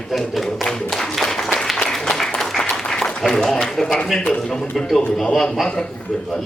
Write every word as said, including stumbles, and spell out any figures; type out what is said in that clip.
ಇರುತ್ತೆ ಹೊಡ್ಕೊಂಡು ಅಲ್ವಾ? ಯಾಕಂದ್ರೆ ಪರ್ಮನೆಂಟ್ ಅದು, ನಮ್ಮನ್ನು ಬಿಟ್ಟು ಹೋಗೋದು. ಅವಾಗ ಮಾತ್ರ ಕುಗ್ಬೇಕು. ಅಲ್ಲಿ.